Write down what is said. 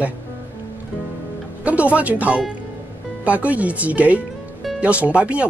呢？咁倒翻轉頭，白居易自己又崇拜邊一